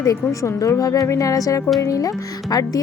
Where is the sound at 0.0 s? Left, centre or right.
Left.